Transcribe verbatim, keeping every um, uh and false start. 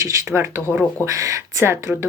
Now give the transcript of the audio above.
Четвертого року. Це трудовий.